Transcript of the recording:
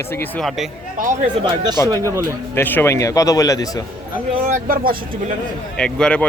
আছে কিছু হাটে? পাওয়া গেছে ভাই, 150 ভেঙে বলে। 150 ভাঙ্গা। কত বলে দিছো? আমি একবার 65 বলে দিছি। একবারে।